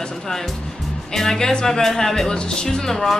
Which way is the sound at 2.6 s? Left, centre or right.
Centre.